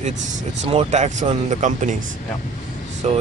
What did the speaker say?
It's more tax on the companies. Yeah. So.